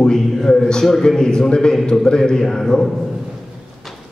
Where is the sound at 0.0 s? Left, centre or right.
Centre.